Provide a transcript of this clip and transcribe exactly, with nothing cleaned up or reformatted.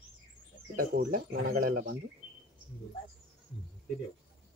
ಇಟ್ಟ ಕೂಡಲೇ ನೊಣಗಳೆಲ್ಲ ಬಂದು.